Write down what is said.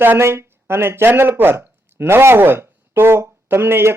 નહીં અને ચેનલ પર નવા હોય તો તમને એક